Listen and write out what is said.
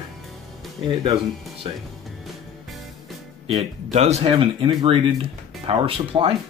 It doesn't say. It does have an integrated power supply.